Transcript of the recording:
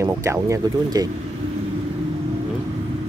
Một chậu nha cô chú anh chị.